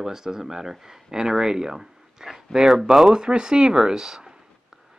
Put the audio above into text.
Doesn't matter, and a radio. They are both receivers.